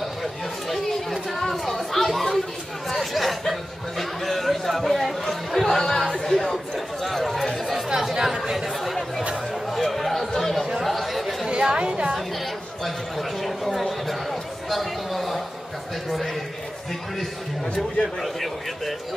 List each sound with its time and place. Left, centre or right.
0.0 s chatter: centre
2.9 s speech: centre
4.0 s chatter: centre
8.1 s chatter: centre
11.6 s music: right
13.4 s a sound: centre
18.2 s a man's voice: centre